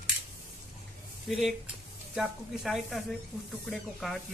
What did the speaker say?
फिर एक चाकू की सहायता से उस टुकड़े को काट।